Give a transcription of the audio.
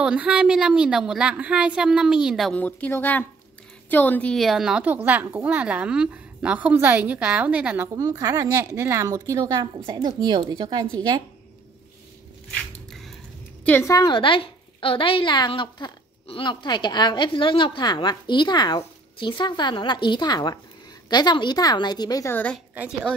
Chồn 25.000 đồng một lạng, 250.000 đồng 1 kg. Chồn thì nó thuộc dạng cũng là lắm, nó không dày như cáo nên là nó cũng khá là nhẹ, nên là 1 kg cũng sẽ được nhiều để cho các anh chị ghép. Chuyển sang ở đây là ngọc thạch, em xin lỗi, ngọc thảo ạ, ý thảo, chính xác ra nó là ý thảo ạ. Cái dòng ý thảo này thì bây giờ đây các anh chị ơi.